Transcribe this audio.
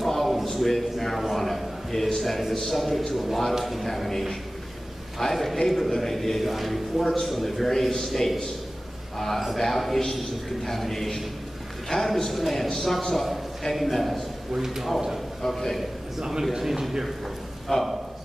Problems with marijuana is that it is subject to a lot of contamination. I have a paper that I did on reports from the various states about issues of contamination. The cannabis plant sucks up heavy metals. Where are you going? Oh, okay. I'm going to change it here for you. Oh.